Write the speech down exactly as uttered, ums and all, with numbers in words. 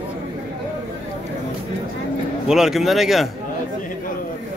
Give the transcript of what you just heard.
Bular kimdan ekan?